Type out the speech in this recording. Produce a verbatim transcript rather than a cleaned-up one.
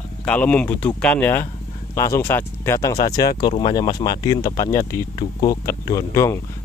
Kalau membutuhkan ya, langsung saja datang saja ke rumahnya Mas Madin, tepatnya di Dukuh Kedondong.